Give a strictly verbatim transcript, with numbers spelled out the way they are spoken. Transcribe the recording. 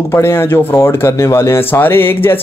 पड़े हैं जो फ्रॉड करने वाले हैं, सारे एक जैसे।